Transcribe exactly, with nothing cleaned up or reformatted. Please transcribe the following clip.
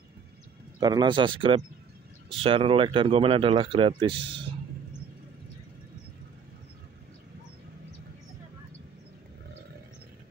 Karena subscribe, share, like, dan komen adalah gratis.